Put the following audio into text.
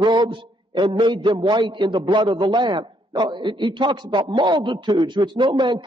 Robes and made them white in the blood of the Lamb. Now, he talks about multitudes which no man